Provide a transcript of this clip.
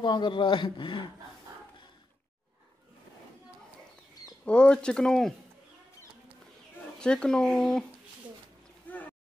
कहाँ कर रहा है? ओ चिकनू, चिकनू।